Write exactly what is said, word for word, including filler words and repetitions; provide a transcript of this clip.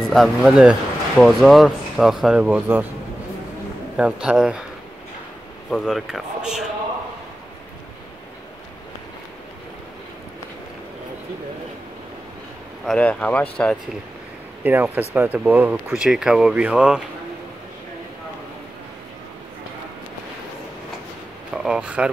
از اول بازار تا آخر بازار، هم ته بازار کفاش. آره همش تعطیله. این هم قسمت با کوچه کبابی ها تا آخر.